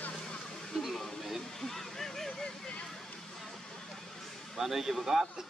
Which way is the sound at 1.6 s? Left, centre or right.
Centre.